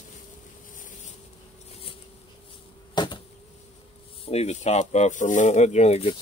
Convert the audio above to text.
Leave the top out for a minute. That generally gets